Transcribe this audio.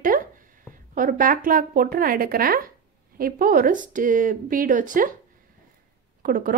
ஒரு பேக்லாக் போட்டு நான் எடுக்கிறேன். இப்போ ஒரு பீடு வச்சு கொடுக்குறோம்.